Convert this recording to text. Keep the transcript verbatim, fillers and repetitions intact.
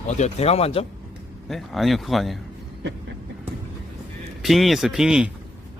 어디요? 대강만점? 네? 아니요, 그거 아니에요. 빙의 있어요, 빙의.